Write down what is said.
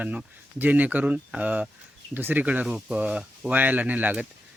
जेणेकरून दुसरीकडं रोप वायाला नाही लागत.